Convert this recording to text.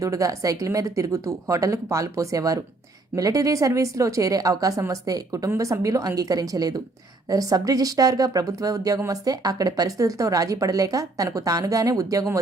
Cycle మీద తిరుగుతూ హోటళ్లకు పాలు పోసేవారు. మిలిటరీ సర్వీస్లో చేరే అవకాశం వస్తే కుటుంబ సభ్యులు అంగీకరించలేదు. సబ్ రిజిస్ట్రార్గా ప్రభుత్వ ఉద్యోగం వస్తే అక్కడి పరిస్థితులతో రాజీ పడలేక తనకు తానుగానే ఉద్యోగం.